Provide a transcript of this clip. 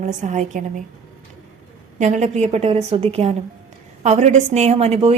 ഞങ്ങളെ സഹായിക്കണമേ. ഞങ്ങളുടെ പ്രിയപ്പെട്ടവരെ ശ്രദ്ധിക്കാനും അവരുടെ സ്നേഹം.